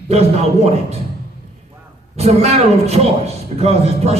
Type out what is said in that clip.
Does not want it. It's a matter of choice because it's personal.